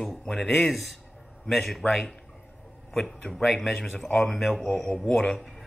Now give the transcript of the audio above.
When it is measured right, with the right measurements of almond milk or water,